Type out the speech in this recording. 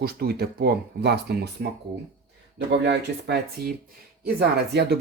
Куштуйте по власному смаку, додаючи спеції. І зараз я